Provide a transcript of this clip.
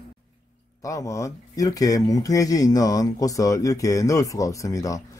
다음은 이렇게 뭉퉁해져 있는 곳을 이렇게 넣을 수가 없습니다.